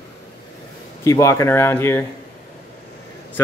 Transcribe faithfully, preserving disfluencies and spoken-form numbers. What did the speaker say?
Keep walking around here.